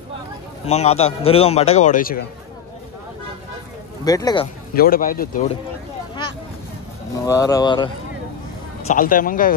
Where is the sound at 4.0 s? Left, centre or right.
Centre.